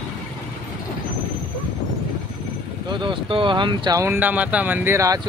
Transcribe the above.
तो दोस्तों हम चामुंडा माता मंदिर आ